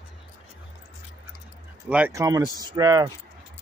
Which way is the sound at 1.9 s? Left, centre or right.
Centre.